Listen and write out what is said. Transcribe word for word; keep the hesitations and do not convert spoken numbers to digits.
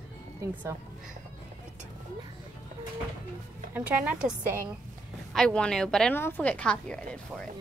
I think so. I'm trying not to sing. I want to, but I don't know if we'll get copyrighted for it.